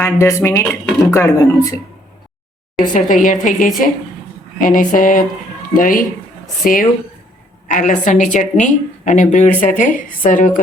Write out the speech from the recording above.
5-10 minute ઉકાળવાનું છે. સેવસળ તૈયાર થઈ ગઈ છે. એને દહીં, સેવ, આ લસણની ચટણી અને બ્રેડ સાથે સર્વ.